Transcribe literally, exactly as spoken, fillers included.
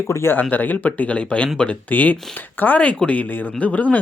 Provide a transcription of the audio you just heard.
கூடிய அந்த ரயில் பெட்டிகளை பயன்படுத்தி காரைக்குடியிலிருந்து விருதுநகர்.